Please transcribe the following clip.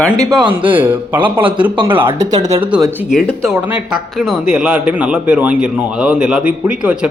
கண்டிப்பாக வந்து பல பல திருப்பங்கள் அடுத்தடுத்தடுத்து வச்சு எடுத்த உடனே டக்குன்னு வந்து எல்லார்ட்டையுமே நல்ல பேர் வாங்கிடணும், அதாவது வந்து எல்லாத்தையும் பிடிக்க.